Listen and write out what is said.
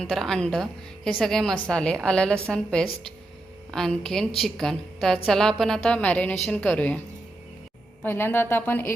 नंतर अंडं, हे सगळे मसाले, आलं लसण पेस्ट, आणखीन चिकन. तर चला, आपण आता मॅरिनेशन करूया. पहिल्यांदा आता आपण एक